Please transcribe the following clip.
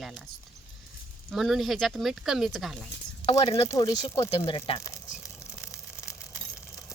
असतो, म्हणून ह्याच्यात मीठ कमीच घालायचं. वरनं थोडीशी कोथिंबीर टाकायची.